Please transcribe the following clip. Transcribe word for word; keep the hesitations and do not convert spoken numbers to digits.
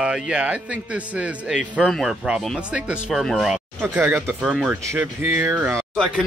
Uh, yeah, I think this is a firmware problem. Let's take this firmware off. Okay, I got the firmware chip here. Uh, so I can